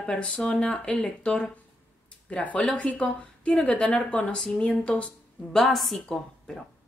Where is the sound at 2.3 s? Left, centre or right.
Left.